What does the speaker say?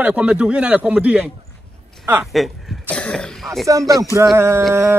Na ɛkɔm de wo, yɛn na ɛkɔm de yɛn. Ah, asɛm bɛn koraa.